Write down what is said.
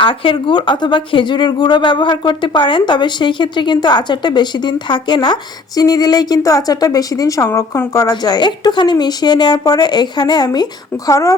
আখের গুড় অথবা খেজুরের গুঁড়ো ব্যবহার করতে পারেন, তবে সেই ক্ষেত্রে কিন্তু আচারটা বেশি দিন থাকে না। চিনি দিলেই কিন্তু আচারটা বেশি দিন সংরক্ষণ করা যায়। একটুখানি মিশিয়ে নেওয়ার পরে এখানে আমি ঘরোয়া